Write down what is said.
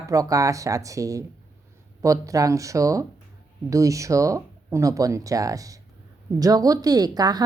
প্রকাশ আছে। পত্রাংশ 249। জগতে কাহা।